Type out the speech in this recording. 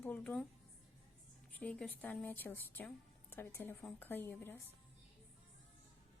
Bulduğum şeyi göstermeye çalışacağım. Tabi telefon kayıyor biraz.